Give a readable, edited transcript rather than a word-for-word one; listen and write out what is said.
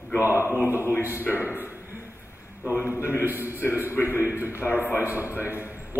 God, more of the Holy Spirit. Now, let me just say this quickly to clarify something.